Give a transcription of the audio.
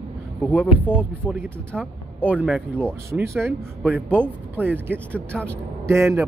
But whoever falls before they get to the top, automatically lost. You know what I'm saying? But if both players gets to the tops, then the